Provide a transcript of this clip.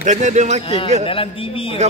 Tanya dia marking ke? Dalam TV.